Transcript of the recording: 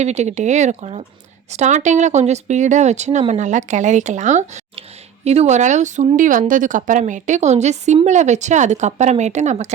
விட்டுக்கிட்டே இருக்கணும். ஸ்டார்டிங்கில் கொஞ்சம் ஸ்பீடாக வச்சு நம்ம நல்லா கிளறிக்கலாம். இது ஓரளவு சுண்டி வந்ததுக்கப்புறமேட்டு கொஞ்சம் சிம்மில் வச்சு அதுக்கப்புறமேட்டு நம்ம.